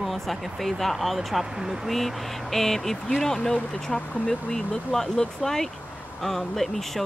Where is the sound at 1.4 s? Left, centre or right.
Centre.